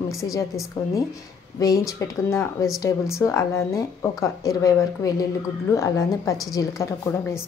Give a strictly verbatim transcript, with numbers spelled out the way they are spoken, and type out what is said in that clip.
Mixie jar తీసుకొని వేయించి పెట్టుకున్న వెజిటేబుల్స్, అలానే ఒక ఇరవై వరకు వెల్లుల్లి గుడ్లు, అలానే పచ్చి జీలకర్ర కూడా వేసుకో.